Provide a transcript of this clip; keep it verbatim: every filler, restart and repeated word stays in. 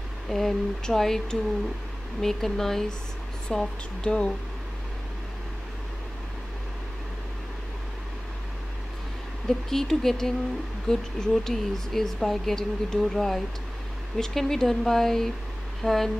And try to make a nice soft dough. The key to getting good rotis is by getting the dough right, which can be done by hand.